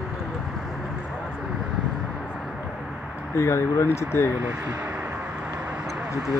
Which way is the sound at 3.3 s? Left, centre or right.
Left.